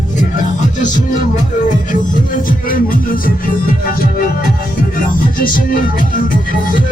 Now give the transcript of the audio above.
Bir de acı suyu var o ki böleceğim, onu böleceğim. Bir de acı suyu var o.